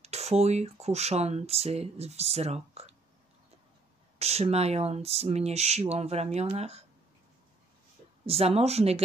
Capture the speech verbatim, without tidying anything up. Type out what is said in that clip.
Twój kuszący wzrok. Trzymając mnie siłą w ramionach, zamożny.